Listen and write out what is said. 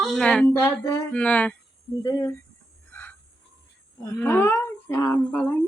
എന്താ? എന്ത്? ശമ്പളം.